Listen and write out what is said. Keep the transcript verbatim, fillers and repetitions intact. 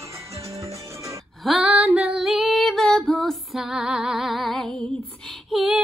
Unbelievable sights.